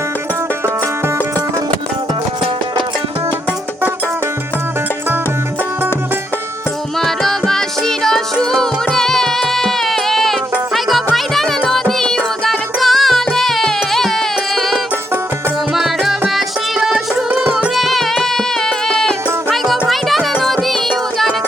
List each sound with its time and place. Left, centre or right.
7.0 s music: centre
17.2 s music: right
17.7 s music: centre